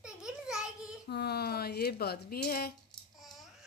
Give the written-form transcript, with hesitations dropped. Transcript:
तो गिर जाएगी। हाँ, ये बात भी है।